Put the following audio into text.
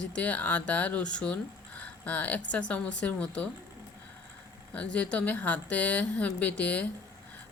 আদা রসুন 1 চা চামচের মতো, যেহেতু আমি হাতে বেটে।